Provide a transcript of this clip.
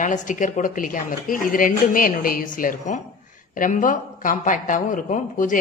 Sticker கூட கிளிக்காமல் இருக்குது. இது ரெண்டுமே என்னுடைய யூஸில் இருக்கும். ரொம்ப காம்பேக்டாகவும் இருக்கும். பூஜை.